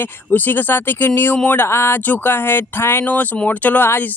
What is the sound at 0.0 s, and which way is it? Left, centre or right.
Speech, left.